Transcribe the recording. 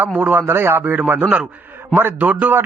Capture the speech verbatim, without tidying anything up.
మూడు వందల యాభై ఏడు మంది ఉన్నారు. మరి దొడ్డు.